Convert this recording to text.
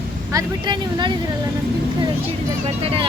ಅದು ಬಿಟ್ಟರೆ ನೀವು ನೋಡಿದ್ರಲ್ಲ, ನಮ್ಮ pink colour churidar birthday.